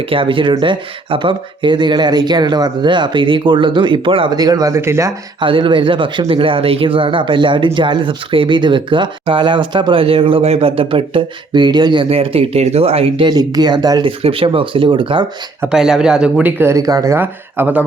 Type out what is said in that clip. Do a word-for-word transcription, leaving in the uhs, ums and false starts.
പ്രഖ്യാപിച്ചിട്ടുണ്ട്. അപ്പം ഇത് നിങ്ങളെ അറിയിക്കാനാണ് വന്നത്. അപ്പോൾ ഇതിൽ കൂടുതലൊന്നും ഇപ്പോൾ അവധികൾ വന്നിട്ടില്ല. അതിൽ വരുന്ന പക്ഷം നിങ്ങളെ അറിയിക്കുന്നതാണ്. അപ്പോൾ എല്ലാവരും ചാനൽ സബ്സ്ക്രൈബ് ചെയ്ത് വെക്കുക. കാലാവസ്ഥാ പ്രവചനങ്ങളുമായി ബന്ധപ്പെട്ട് വീഡിയോ ഞാൻ നേരത്തെ ഇട്ടിരുന്നു. അതിന്റെ ലിങ്ക് ഞാൻ താഴെ ഡിസ്ക്രിപ്ഷൻ ബോക്സിൽ കൊടുക്കാം. അപ്പോൾ എല്ലാവരും അതും കൂടി കയറി കാണുക. അപ്പോൾ.